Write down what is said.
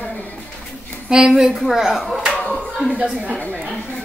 Hey, Mukuro. It doesn't matter, man.